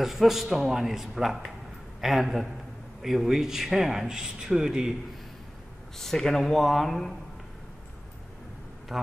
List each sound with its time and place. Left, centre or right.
0.0 s a man's voice: centre
5.9 s a man's voice: centre
8.9 s a man's voice: centre